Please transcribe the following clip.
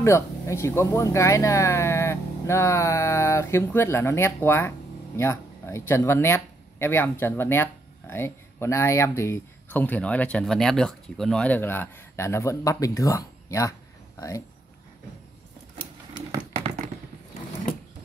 Được, nhưng chỉ có mỗi cái là nó khiếm khuyết là nó nét quá nhá. Đấy, Trần Văn Nét, FM Trần Văn Nét. Đấy, còn AM thì không thể nói là Trần Văn Nét được, chỉ có nói được là nó vẫn bắt bình thường nhá. Đấy.